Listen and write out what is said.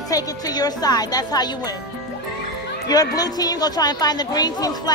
Take it to your side. That's how you win. Your blue team, go try and find the green team's flag.